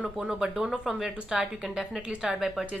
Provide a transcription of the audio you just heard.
Ho'oponopono but don't know from where to start, you can definitely start by purchasing.